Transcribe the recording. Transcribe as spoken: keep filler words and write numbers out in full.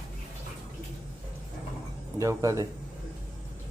जाऊ का दे.